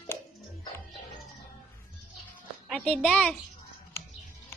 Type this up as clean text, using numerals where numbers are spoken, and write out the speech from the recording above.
Ate Des.